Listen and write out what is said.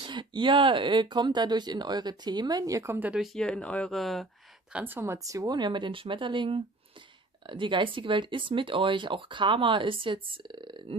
Ihr kommt dadurch in eure Themen, ihr kommt dadurch hier in eure Transformation. Wir haben ja den Schmetterling. Die geistige Welt ist mit euch. Auch Karma ist jetzt